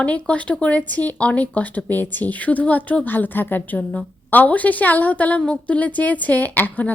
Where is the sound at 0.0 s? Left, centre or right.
Centre.